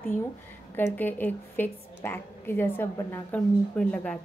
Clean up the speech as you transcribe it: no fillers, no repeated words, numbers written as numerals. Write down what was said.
हूँ करके एक फेस पैक के जैसा बनाकर मुंह पे लगाती।